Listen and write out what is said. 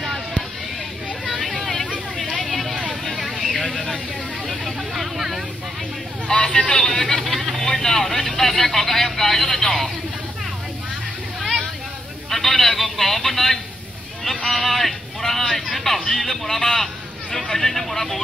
Xin thưa với các phụ huynh nào ở đây chúng ta sẽ có các em gái rất là nhỏ. Đoàn bơi này gồm có Vân Anh lớp A2, 1A2, Nguyễn Bảo Nhi lớp 1A3, Dương Khánh Linh lớp 1A4.